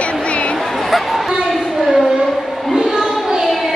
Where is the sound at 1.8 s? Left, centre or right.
Centre.